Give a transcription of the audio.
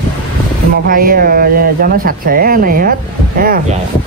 Mà phải cho nó sạch sẽ này hết ha. Dạ.